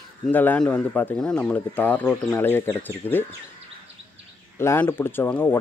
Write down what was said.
இந்த லேண்டு வந்து பார்த்திங்கன்னா நம்மளுக்கு தார் ரோட்டு மேலேயே கிடச்சிருக்குது. லேண்டு பிடிச்சவங்க.